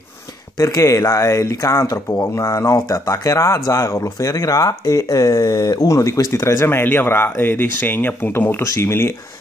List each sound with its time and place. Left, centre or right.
0.6 s speech: left
2.0 s speech: left
2.3 s speech: left